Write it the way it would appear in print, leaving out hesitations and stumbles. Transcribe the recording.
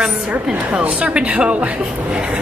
Serpent Hoe. Serpent Hoe.